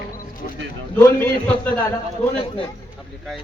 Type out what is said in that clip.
2 minute फक्त दादा, दोनच मिनिट.